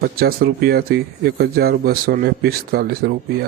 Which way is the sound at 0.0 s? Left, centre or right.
Right.